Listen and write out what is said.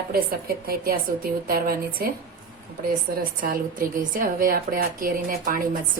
આપણે સફેદ થાય ત્યાં સુધી ઉતારવાની છે. આપણે સરસ છાલ ઉતરી ગઈ છે. હવે આપણે આ કેરીને પાણીમાં જ.